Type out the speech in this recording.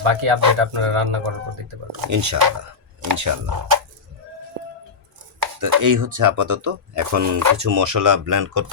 বাকি আপডেট আপনারা রান্না করার পর দেখতে পারবেন। ইনশাআল্লাহ ইনশাআল্লাহ। তো এই হচ্ছে আপাতত। এখন কিছু মশলা ব্লেন্ড করতে।